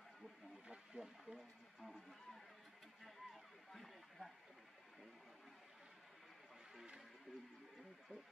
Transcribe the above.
Một là một lắc chuyện.